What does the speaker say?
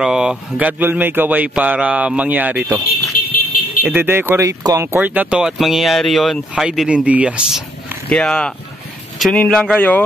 Pero God will make a way para mangyari to. I-decorate ko ang court na to at mangyayari yon Hidilyn Diaz. Kaya tune in lang kayo.